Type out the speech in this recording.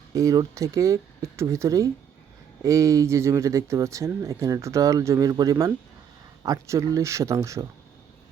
এই রোড থেকে একটু ভিতরেই এই যে জমিটা দেখতে পাচ্ছেন, এখানে টোটাল জমির পরিমাণ 48 শতাংশ।